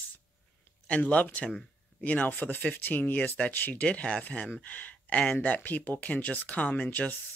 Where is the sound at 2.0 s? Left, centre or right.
Left.